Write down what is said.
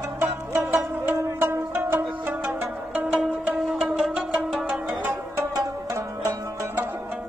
(no speech)